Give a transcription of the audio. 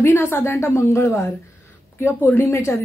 ना साधारणतः मंगळवार किंवा पौर्णिमेच्या.